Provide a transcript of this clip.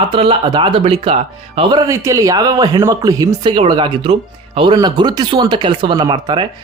ಮಾತ್ರ ಅಲ್ಲ, ಅದಾದ ಬಳಿಕ ಅವರ ರೀತಿಯಲ್ಲಿ ಯಾವ್ಯಾವ ಹೆಣ್ಮಕ್ಳು ಹಿಂಸೆಗೆ ಒಳಗಾಗಿದ್ರು ಅವರನ್ನು ಗುರುತಿಸುವಂತ ಕೆಲಸವನ್ನ ಮಾಡ್ತಾರೆ.